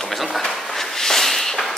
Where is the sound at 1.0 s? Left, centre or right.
Centre.